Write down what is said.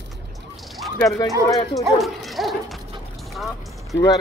You got anything you want to add to it, Jay? Huh? You got